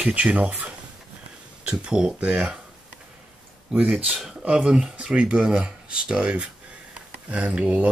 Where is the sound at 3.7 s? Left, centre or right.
Right.